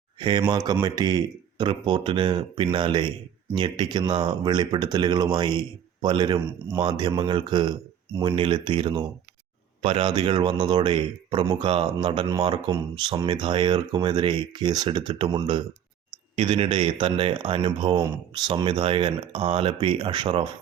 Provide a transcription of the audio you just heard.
Hema committee റിപ്പോർട്ടിന് പിന്നാലെ ഞെട്ടിക്കുന്ന വെളിപ്പെടുത്തലുകളുമായി പലരും മാധ്യമങ്ങൾക്ക് മുന്നിലെത്തിയിരുന്നു. പരാതികൾ വന്നതോടെ പ്രമുഖ നടന്മാർക്കും സംവിധായകർക്കുമെതിരെ കേസെടുത്തിട്ടുമുണ്ട്. ഇതിനിടെ തന്റെ അനുഭവം സംവിധായകൻ ആലപ്പി അഷറഫ്.